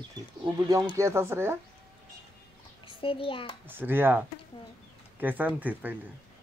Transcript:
वो वीडियो में क्या था श्रेया? श्रेया। श्रेया कैसन थी पहले?